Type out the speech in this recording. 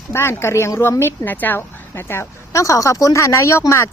บ้านกะเหรี่ยงรวมมิตรนะเจ้า นะเจ้า ต้องขอขอบคุณท่านนายกมาก